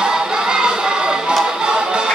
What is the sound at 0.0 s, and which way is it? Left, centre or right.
Music, right.